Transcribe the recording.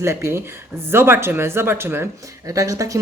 Lepiej. Zobaczymy, zobaczymy. Także taki